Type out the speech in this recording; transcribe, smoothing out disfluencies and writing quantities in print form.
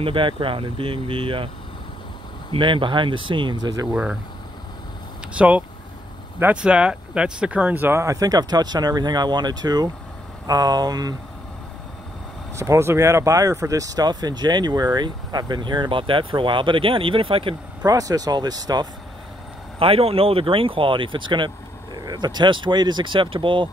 In the background and being the man behind the scenes, as it were. So that's that. That's the Kernza. I think I've touched on everything I wanted to. Supposedly we had a buyer for this stuff in January. I've been hearing about that for a while. But again, even if I can process all this stuff, I don't know the grain quality. If it's gonna, the test weight is acceptable.